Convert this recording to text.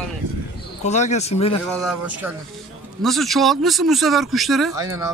Kolay gelsin beyler. Eyvallah abi, hoş geldin. Nasıl çoğaltmışsın bu sefer kuşları? Aynen abi.